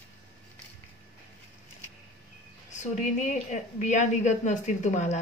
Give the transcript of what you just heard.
सुरीनी बिया निघत नसतील तुम्हाला.